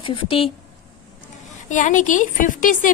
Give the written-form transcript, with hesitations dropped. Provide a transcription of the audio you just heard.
50, यानी कि 50 से।